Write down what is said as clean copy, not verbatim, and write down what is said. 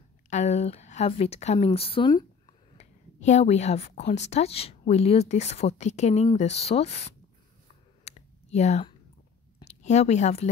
I'll have it coming soon. Here we have cornstarch. We'll use this for thickening the sauce. Yeah. Here we have